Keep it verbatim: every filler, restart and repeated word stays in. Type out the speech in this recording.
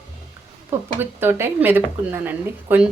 పప్పు గుత్తితోటే మెదుపుకున్నానండి. కొంచెం.